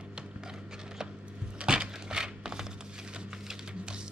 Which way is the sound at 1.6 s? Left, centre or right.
Right.